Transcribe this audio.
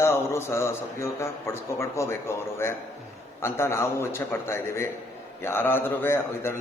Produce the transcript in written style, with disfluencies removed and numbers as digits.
ಅವರು ಸದುಪಯೋಗ ಪಡ್ಕೋಬೇಕು ಅವರು ಅಂತ ನಾವು ಇಚ್ಛೆ ಪಡ್ತಾ ಇದ್ದೀವಿ. ಯಾರಾದ್ರೂ ಇದರಲ್ಲಿ.